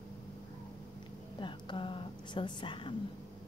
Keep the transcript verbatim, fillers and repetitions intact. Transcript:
แล้วก็โซ่สาม